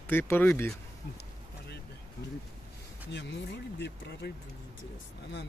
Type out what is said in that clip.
Ты по рыбе. По рыбе. Не, ну рыбе про рыбу неинтересно. Она.